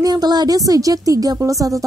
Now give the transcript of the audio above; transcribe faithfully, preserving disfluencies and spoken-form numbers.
Yang telah ada sejak tiga puluh satu.